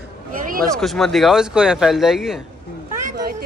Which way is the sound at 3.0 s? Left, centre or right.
Right.